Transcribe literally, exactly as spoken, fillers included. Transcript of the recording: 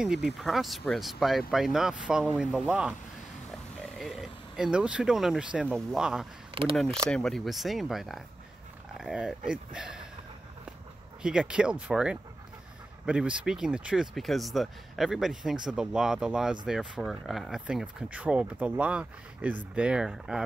You be prosperous by, by not following the law? And those who don't understand the law wouldn't understand what he was saying by that. Uh, it, he got killed for it, but he was speaking the truth, because the everybody thinks of the law. The law is there for uh, a thing of control, but the law is there uh,